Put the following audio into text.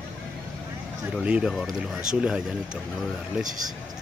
Tiro libre a favor de los azules allá en el torneo de Darlesis.